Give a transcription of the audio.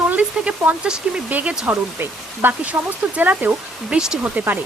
40 থেকে 50 কিমি বেগে ঝড় উঠবে। বাকি সমস্ত জেলাতেও বৃষ্টি হতে পারে।